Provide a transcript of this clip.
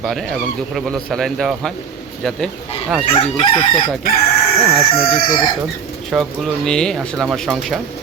বাড়ে এবং দুপুরবেলা স্যালাইন দেওয়া হয় যাতে হাঁস মুরগিগুলো সুস্থ থাকে। হ্যাঁ, হাঁস মুরগি কবুতর সবগুলো নিয়ে আসলে আমার সংসার।